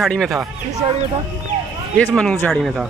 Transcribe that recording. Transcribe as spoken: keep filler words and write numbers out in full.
झाड़ी में था। किस झाड़ी में था? इस मनहूस झाड़ी में था।